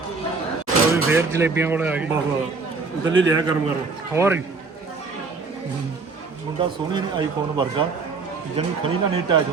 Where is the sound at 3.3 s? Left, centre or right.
Centre.